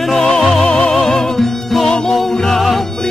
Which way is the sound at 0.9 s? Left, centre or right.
Centre.